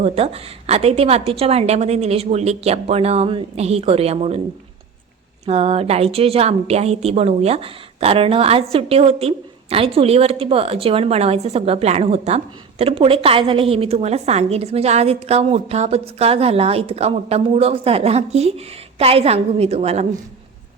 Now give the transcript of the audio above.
होतं. आता इथे मातीच्या भांड्यामध्ये निलेश बोलले की आपण हे करूया म्हणून, डाळीची जी आमटी आहे ती बनवूया, कारण आज सुट्टी होती आणि चुलीवरती जेवण बनवायचं सगळं प्लॅन होता. तर पुढे काय झालं हे मी तुम्हाला सांगेनच. म्हणजे आज इतका मोठा पचका झाला, इतका मोठा मूड ऑफ झाला की काय सांगू मी तुम्हाला.